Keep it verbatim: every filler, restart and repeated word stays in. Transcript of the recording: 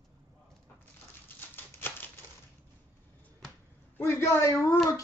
We've got a rookie.